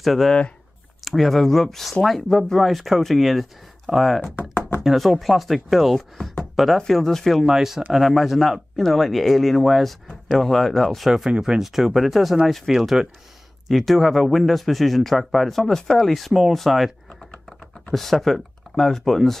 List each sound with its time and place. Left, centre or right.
0.0 s speech: centre
4.4 s knock: left
4.8 s speech: centre
7.4 s speech: centre
11.1 s speech: centre
17.9 s speech: centre